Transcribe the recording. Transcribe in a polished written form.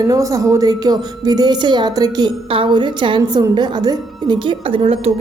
സഹോദരിക്കോ വിദേശ യാത്രയ്ക്ക് ആ ഒരു ചാൻസ് ഉണ്ട്. അത് എനിക്ക് അതിനുള്ള തുക.